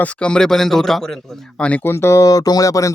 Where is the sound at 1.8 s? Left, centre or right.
Left.